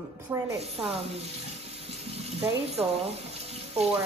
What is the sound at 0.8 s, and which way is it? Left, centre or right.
Speech, right.